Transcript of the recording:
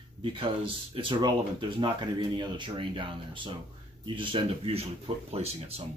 because it's irrelevant. There's not going to be any other terrain down there, so you just end up usually placing it somewhere.